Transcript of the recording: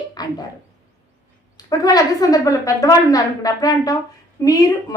అంటారు. ఒకవేళ అదే సందర్భంలో పెద్దవాళ్ళు ఉన్నారనుకోండి, అప్పుడే అంటాం మీరు.